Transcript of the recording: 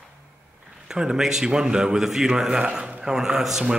Kind of makes you wonder, with a view like that, how on earth somewhere